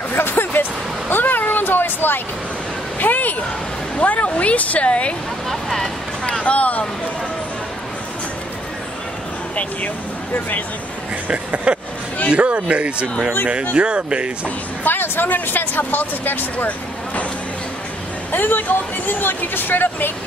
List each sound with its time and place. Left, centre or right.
0.1 s a sound: left
3.0 s a sound: left
4.0 s speech: left
6.4 s speech: left
11.2 s speech: right
14.9 s speech: left
16.5 s speech: left
18.3 s speech: left